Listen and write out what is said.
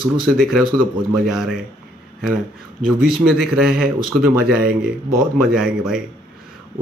शुरू से देख रहा है उसको तो बहुत मज़ा आ रहा है, है ना। जो बीच में देख रहे हैं उसको भी मज़ा आएंगे, बहुत मज़ा आएंगे भाई।